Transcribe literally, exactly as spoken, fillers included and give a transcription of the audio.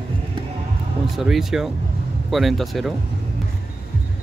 Un servicio, cuarenta cero.